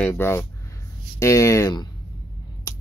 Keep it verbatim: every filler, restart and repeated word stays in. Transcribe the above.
Bro. And